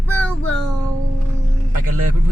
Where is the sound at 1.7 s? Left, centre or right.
Right.